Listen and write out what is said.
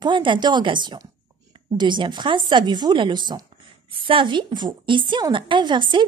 Point d'interrogation. Deuxième phrase, savez-vous la leçon? Savez-vous. Ici, on a inversé.